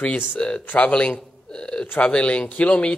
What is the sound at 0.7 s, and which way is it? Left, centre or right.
Speech, left.